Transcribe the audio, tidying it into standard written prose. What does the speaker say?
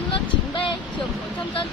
Lớp 9B, trường phổ thông dân.